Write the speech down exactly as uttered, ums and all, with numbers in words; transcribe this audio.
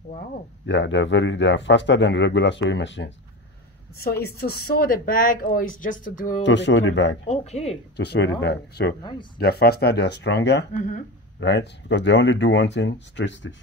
Wow. Yeah, they're very, they are faster than regular sewing machines. So it's to sew the bag or it's just to do To sew the bag. Okay. To sew the Wow. bag. So nice. They are faster, they are stronger, Mm-hmm. right? Because they only do one thing, straight stitch.